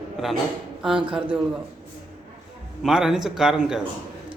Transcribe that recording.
राहणार? अहंकार देऊळगाव. मारहाणीचं कारण काय होतं?